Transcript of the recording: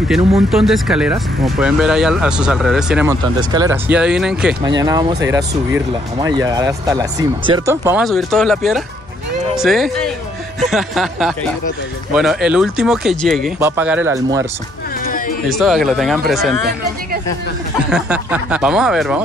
Y tiene un montón de escaleras. Como pueden ver ahí a sus alrededores tiene un montón de escaleras. Y adivinen qué, mañana vamos a ir a subirla. Vamos a llegar hasta la cima, ¿cierto? ¿Vamos a subir todos la piedra? ¿Sí? Bueno, el último que llegue va a pagar el almuerzo. Listo, para que lo tengan presente. Vamos a ver, vamos.